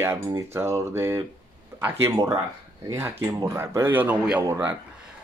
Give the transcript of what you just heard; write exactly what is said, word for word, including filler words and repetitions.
Administrador de a quién borrar. Es a quién borrar, pero yo no voy a borrar.